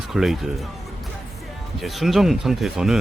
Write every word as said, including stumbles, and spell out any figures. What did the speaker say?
에스컬레이드 이제 순정 상태에서는.